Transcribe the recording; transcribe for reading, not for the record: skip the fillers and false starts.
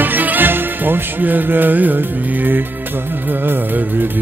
Boş yere mi verdim?